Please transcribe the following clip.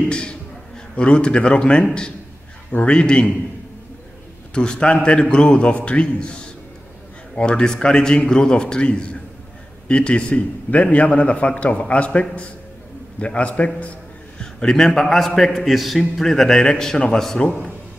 Root development, leading to stunted growth of trees or discouraging growth of trees, etc. Then we have another factor of aspects, the aspects. Remember, aspect is simply the direction of a slope.